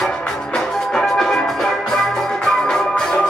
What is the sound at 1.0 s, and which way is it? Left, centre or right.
Music, centre.